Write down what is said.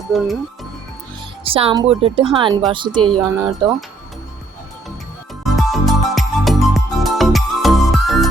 അതൊന്ന് ഷാമ്പു ഇട്ടിട്ട് hand wash ചെയ്യുവാണ് കേട്ടോ.